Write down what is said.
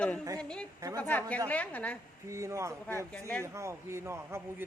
ให้มีสุขภาพแข็งแรงอะนะ พี่น้อง สุขภาพแข็งแรง เอฟซีเฮาพี่น้องเฮาผู้อยู่